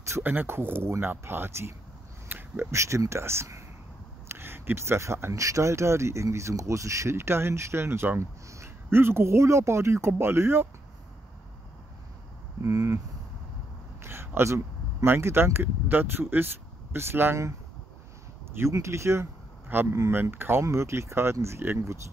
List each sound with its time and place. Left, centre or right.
0.2 s speech: right
2.2 s a sound: right
2.7 s speech: right
12.6 s speech: right
14.0 s a sound: right
15.0 s speech: right
18.6 s speech: right